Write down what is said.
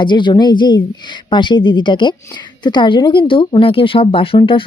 কাজের জন্য এই যে পাশে দিদিটাকে, তো তার জন্য কিন্তু ওনাকে সব বাসনটা।